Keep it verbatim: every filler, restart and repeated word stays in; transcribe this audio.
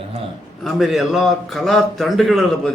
ಹಾಂ. ಆಮೇಲೆ ಎಲ್ಲ ಕಲಾ ತಂಡಗಳೆಲ್ಲ.